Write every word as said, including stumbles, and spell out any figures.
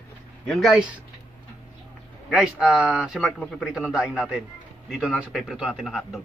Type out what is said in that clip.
Yun guys. Guys, ah, si Mark magpiprito ng daing natin. Dito na lang sa piprito natin ng hotdog.